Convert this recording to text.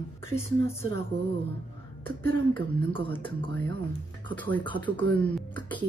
크리스마스라고 특별한 게 없는 것 같은 거예요. 그러니까 저희 가족은 딱히.